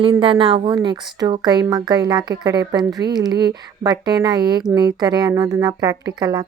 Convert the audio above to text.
ಅಲ್ಲಿಂದ ನಾವು ನೆಕ್ಸ್ಟು ಕೈಮಗ್ಗ ಇಲಾಖೆ ಕಡೆ ಬಂದ್ವಿ. ಇಲ್ಲಿ ಬಟ್ಟೆನ ಹೇಗೆ ನೇಯ್ತಾರೆ ಅನ್ನೋದನ್ನ ಪ್ರಾಕ್ಟಿಕಲ್ ಆಗಿ.